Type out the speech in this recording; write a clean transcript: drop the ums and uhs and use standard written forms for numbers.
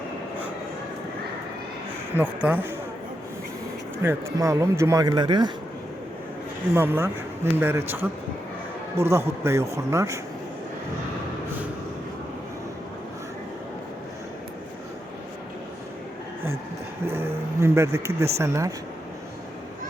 Nokta. Evet, malum cuma günleri imamlar minbere çıkıp burada hutbeyi okurlar. Evet, minberdeki desenler.